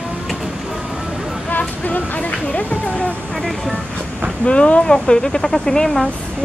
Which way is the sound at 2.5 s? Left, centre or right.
Left.